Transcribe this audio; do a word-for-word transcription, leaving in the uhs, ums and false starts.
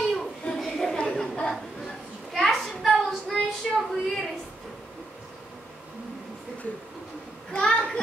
Каша должна еще вырасти. Как?